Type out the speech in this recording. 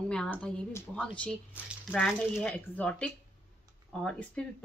में आना था। ये भी बहुत अच्छी ब्रांड है, ये है एक्सॉटिक और इस पर भी।